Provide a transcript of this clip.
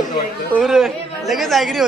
लगेच ॲग्री.